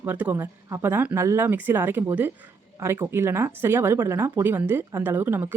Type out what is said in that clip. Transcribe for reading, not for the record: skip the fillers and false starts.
வறுத்துக்கோங்க. அப்போ தான் நல்லா மிக்சியில் அரைக்கும் போது அரைக்கும். இல்லைனா சரியாக வறுபடலைன்னா பொடி வந்து அந்த அளவுக்கு நமக்கு.